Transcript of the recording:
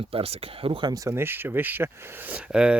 Персик. Рухаємося нижче, вище.